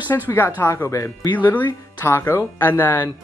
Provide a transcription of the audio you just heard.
Since we got Taco, babe, we literally taco and then